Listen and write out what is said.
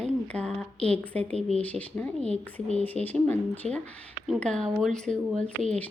ఇంకా ఎగ్స్ అయితే వేసేసిన. ఎగ్స్ వేసేసి మంచిగా ఇంకా హోల్స్ హోల్స్ వేసిన.